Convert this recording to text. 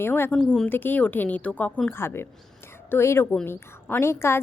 এখন ঘুম থেকেই ওঠেনি, তো কখন খাবে? তো এইরকমই অনেক কাজ।